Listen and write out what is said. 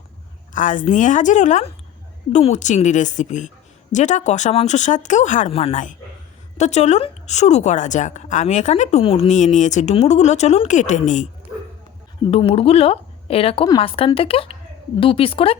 আজ নিয়ে হাজির হলাম ডুমুর চিংড়ি রেসিপি, যেটা কষা মাংসের স্বাদকেও হার মানায়। তো চলুন শুরু করা যাক। আমি এখানে ডুমুর নিয়ে নিয়েছি। ডুমুরগুলো চলুন কেটে নিই। ডুমুরগুলো এরকম মাঝখান থেকে দু পিস করে।